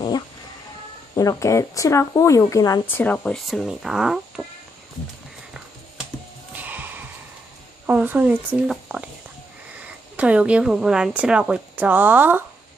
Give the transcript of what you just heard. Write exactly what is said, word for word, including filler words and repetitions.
이렇게 칠하고 여긴 안 칠하고 있습니다. 또. 어, 손이 찐덕거린다. 저 여기 부분 안 칠하고 있죠?